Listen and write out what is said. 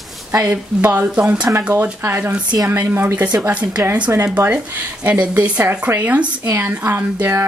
I bought a long time ago. I don't see them anymore because it was in clearance when I bought it. And these are crayons, and